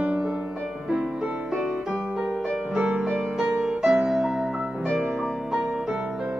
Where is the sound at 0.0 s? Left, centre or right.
Centre.